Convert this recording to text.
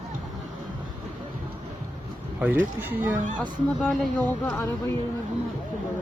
Hayret bir şey ya. Aslında böyle yolda araba yerine bunu.